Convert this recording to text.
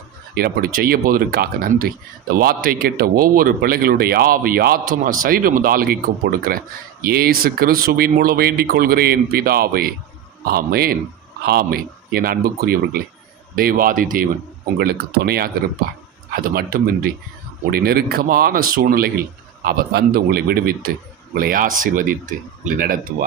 நீர் அப்படி செய்ய போவதற்காக நன்றி. இந்த வார்த்தை கேட்ட ஒவ்வொரு பிள்ளைகளுடைய ஆவி, ஆத்துமா, சரீரம் ஆளுகைக்கு கொடுக்கிறேன். இயேசு கிறிஸ்துவின் மூலம் வேண்டிக் கொள்கிறேன் பிதாவே, ஆமேன், ஆமேன். என் அன்புக்குரியவர்களே, தெய்வாதி தேவன் உங்களுக்கு துணையாக இருப்பார். அது மட்டுமின்றி உங்களுடைய நெருக்கமான சூழ்நிலையில் அவர் வந்து உங்களை விடுவித்து, உங்களை ஆசீர்வதித்து, உங்களை நடத்துவார்.